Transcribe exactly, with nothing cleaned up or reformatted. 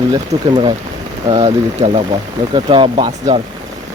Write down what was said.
একটু ক্যামেরা দিকে খেয়াল রাখবা। একটা বাস যার।